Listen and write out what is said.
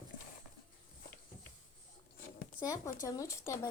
Це потягнуть в тебе.